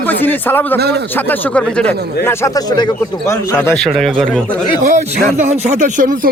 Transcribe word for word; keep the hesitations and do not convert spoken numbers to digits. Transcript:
কইছি নি সালা বুঝা সাতাশশো করবেন যেটা না সাতাশশো টাকা করতে। সাতাশশো টাকা করবো। ওই শাহজাহান সাতাশশো।